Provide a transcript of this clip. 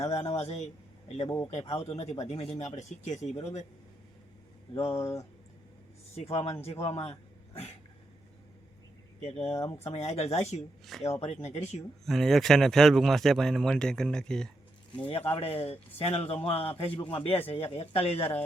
નવા નવા છે એટલે બહુ કંઈ ફાવતું નથી, પણ ધીમે ધીમે આપણે શીખીએ છીએ, બરોબર. જો શીખવામાં ને શીખવામાં કે અમુક સમય આગળ જઈશું એવો પ્રયત્ન કરીશું. અને એક છે ને ફેસબુકમાં છે, પણ એને મોનિટાઈઝ કરી નાખી છે. ને એક આપણે ચેનલ તો ફેસબુકમાં બે છે, એક 41,000.